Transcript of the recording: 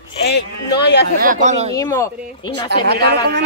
No, ya hace poco vinimos y no se miraba.